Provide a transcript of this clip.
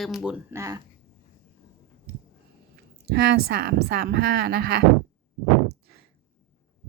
มบุญนะคะ5335นะคะ